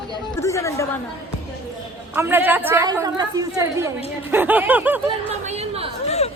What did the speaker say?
দুজনের বানা। আমরা যাচ্ছি এখন। আমরা ফিউচার বিয়ে।